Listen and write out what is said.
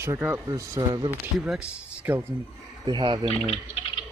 Check out this little T-Rex skeleton they have in here.